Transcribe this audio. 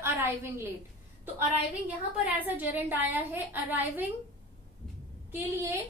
Arriving late. तो arriving यहां पर as a gerund आया है। अराइविंग के लिए।